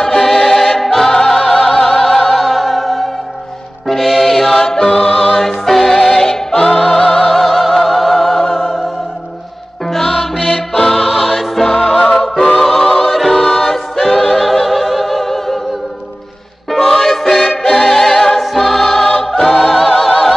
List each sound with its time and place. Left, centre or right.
0.0 s choir: centre
1.1 s music: centre
4.6 s music: centre
5.4 s music: centre
9.9 s music: centre
16.7 s music: centre